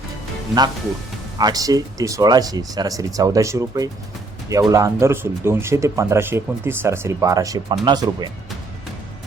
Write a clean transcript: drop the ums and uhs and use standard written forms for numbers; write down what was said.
नागपूर 800 ते 1600, सरासरी 1400 रुपये. येवला अंदरसूल 200 ते 1529, सरासरी 1250 रुपये.